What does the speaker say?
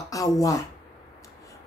Awa.